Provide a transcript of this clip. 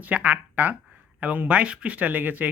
8টা এবং 22 পৃষ্ঠা লেগেছে।